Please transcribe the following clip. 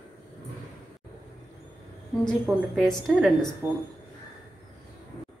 இஞ்சி பூண்டு paste 2 spoon.